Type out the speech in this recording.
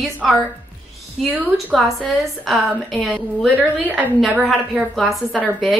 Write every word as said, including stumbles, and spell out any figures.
These are huge glasses, um, and literally I've never had a pair of glasses that are big.